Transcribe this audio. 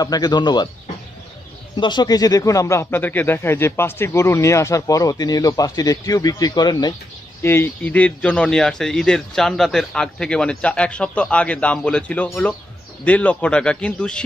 আপনাকে ধন্যবাদ। দর্শক, এই যে দেখুন, আমরা আপনাদেরকে দেখাই যে 5টি গরু নিয়ে আসার পরও তিনি হলো 5টির একটিও বিক্রি করেন নাই। এই ঈদের জন্য নিয়ে আসে, ঈদের চান রাতের আগ থেকে, মানে এক সপ্তাহ আগে দাম বলেছিল হলো 1.5 লক্ষ টাকা, কিন্তু।